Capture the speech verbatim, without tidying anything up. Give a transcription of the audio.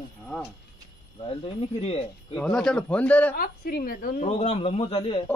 हाँ घायल तो नहीं करी है। होना चलो फोन दे रे। आप श्री में दोनों। प्रोग्राम लंबो चालिए।